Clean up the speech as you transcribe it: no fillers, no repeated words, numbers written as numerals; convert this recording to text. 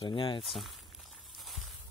Сохраняется.